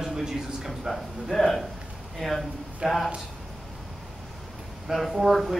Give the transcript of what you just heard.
Jesus comes back from the dead. And that, metaphorically